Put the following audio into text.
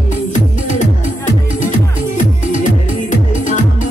(no speech)